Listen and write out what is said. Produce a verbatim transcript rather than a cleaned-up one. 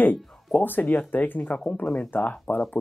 E aí, qual seria a técnica complementar para